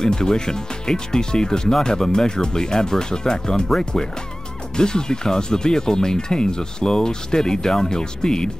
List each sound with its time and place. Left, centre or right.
0.0 s speech: left
4.7 s speech: left